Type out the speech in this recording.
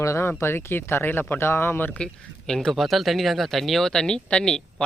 அவ்வளோதான் இப்போதைக்கு தரையில் படாமல் இருக்குது. எங்கே பார்த்தாலும் தண்ணி தாங்க, தண்ணியோ தண்ணி தண்ணி.